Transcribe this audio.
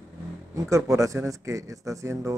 Incorporaciones que está haciendo.